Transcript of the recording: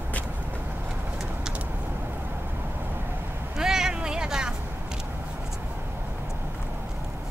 うん、もうやだ。